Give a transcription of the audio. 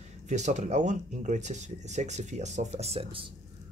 في السطر الأول in grade 6، في الصف السادس.